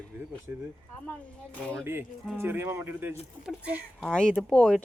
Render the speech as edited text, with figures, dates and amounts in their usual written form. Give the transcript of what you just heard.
പക്ഷേ ഇത് ചെറിയ മമ്മട്ടി എടുത്തേച്ചു. ആ ഇത് പോയിട്ട്.